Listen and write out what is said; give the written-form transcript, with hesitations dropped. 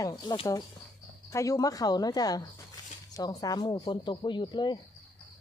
แล้วก็ พายุมาเข้าเนาะจ้ะ2-3 มื้อฝนตกบ่หยุดเลย